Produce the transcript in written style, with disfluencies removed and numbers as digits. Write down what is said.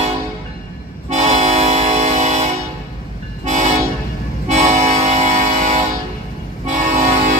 (no speech)